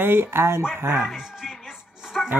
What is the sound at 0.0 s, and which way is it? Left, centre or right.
Speech, right.